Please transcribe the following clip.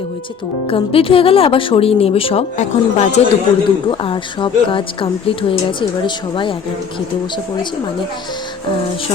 হয়েছে। তো কমপ্লিট হয়ে গেলে আবার সরিয়ে নেবে সব। এখন বাজে দুপুর 2টো আর সব কাজ কমপ্লিট হয়ে গেছে। এবারে সবাই এক এক খেতে বসে পড়েছে, মানে।